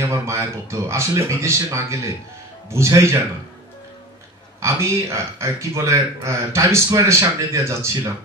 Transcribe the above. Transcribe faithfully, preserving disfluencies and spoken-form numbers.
আমার মায়ের মতো। আসলে বিদেশে না গেলে বোঝাই যায় না। আমি কি বলে টাইম স্কোয়ারের সামনে দিয়ে যাচ্ছিলাম।